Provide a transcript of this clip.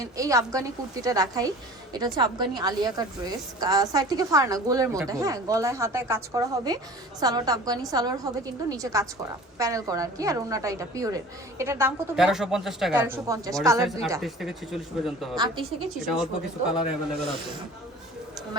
এই আফগানি কুর্তিটা দেখাই। এটা হচ্ছে আফগানি আলিয়া কাট ড্রেস, সাইড থেকে ফাড়না গোলের মধ্যে। হ্যাঁ, গলায় হাতায় কাজ করা হবে, সালোয়ারটা আফগানি সালোয়ার হবে, কিন্তু নিচে কাজ করা, প্যানেল করা আর কি। আর ওড়নাটা এটা পিওরের। এটার দাম কত? 1350 টাকা। 1350, কালার দুইটা। 38 থেকে 46 পর্যন্ত হবে। 38 থেকে 46 এটা অল্প কিছু কালার অ্যাভেলেবেল আছে।